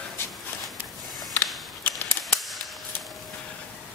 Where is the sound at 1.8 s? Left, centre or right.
Left.